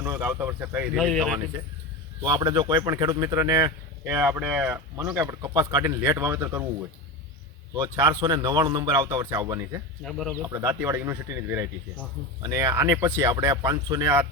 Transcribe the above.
આવતા વર્ષે કઈ રિલીઝ થવાની છે. તો આપણે જો કોઈ પણ ખેડૂત મિત્રને કે આપણે માનો કે આપણે કપાસ કાઢીને લેટ વાવેતર કરવું હોય તો 499 નંબર આવતા વર્ષે આવવાની છે. હા, બરોબર. આપણે દાંતીવાડા યુનિવર્સિટીની જ વેરાયટી છે. હા, હા. અને આની પછી આપણે 500 ને આ.